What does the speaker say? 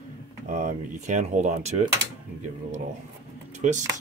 You can hold on to it and give it a little twist.